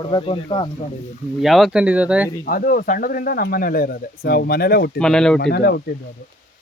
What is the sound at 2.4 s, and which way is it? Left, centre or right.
Speech, left.